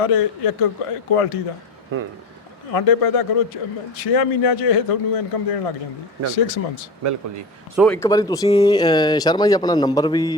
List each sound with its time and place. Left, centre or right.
0.0 s a man's voice: left
2.7 s a man's voice: left
6.3 s speech: left
7.0 s speech: right
7.8 s speech: centre